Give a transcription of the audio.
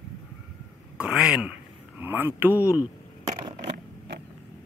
Keren, mantul.